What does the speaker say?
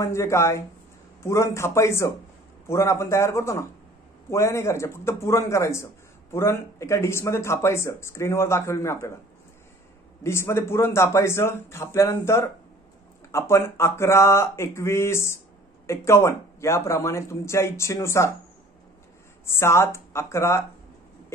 म्हणजे काय? पुरण थापायचं. पुरण आपण तयार करतो ना, पोळ्या नाही करायच्या, फक्त पुरण करायचं. पुरण एका डिशमध्ये थापायचं, स्क्रीनवर दाखवेल मी आपल्याला. डिशमध्ये पुरण थापायचं. थापल्यानंतर आपण 11, 21, 51 याप्रमाणे तुमच्या इच्छेनुसार 7, 11.